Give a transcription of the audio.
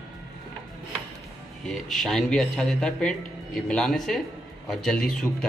ये शाइन भी अच्छा देता है पेंट ये मिलाने से, और जल्दी सूखता।